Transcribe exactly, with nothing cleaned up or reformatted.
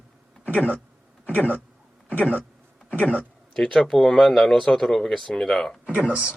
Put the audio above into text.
Guinness, Guinness, Guinness, Guinness, 뒤쪽 부분만 나눠서 들어보겠습니다. Guinness.